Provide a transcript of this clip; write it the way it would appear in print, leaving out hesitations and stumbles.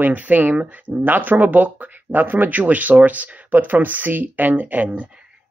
Theme, not from a book, not from a Jewish source, but from CNN.